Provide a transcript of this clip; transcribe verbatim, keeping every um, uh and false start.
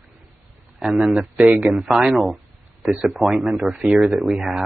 And then the big and final disappointment or fear that we have.